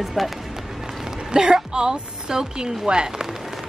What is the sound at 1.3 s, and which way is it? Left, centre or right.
A woman's voice, right.